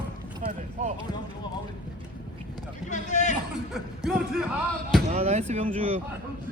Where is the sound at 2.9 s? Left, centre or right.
Left.